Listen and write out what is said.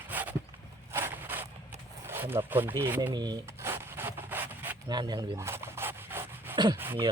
สำหรับคนที่ไม่มี งานอย่างอื่น มี